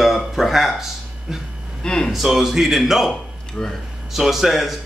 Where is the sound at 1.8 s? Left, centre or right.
Centre.